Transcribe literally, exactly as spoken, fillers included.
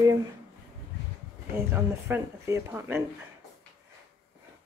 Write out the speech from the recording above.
Room is on the front of the apartment.